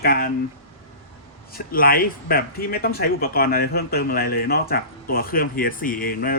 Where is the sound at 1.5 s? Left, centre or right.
Left.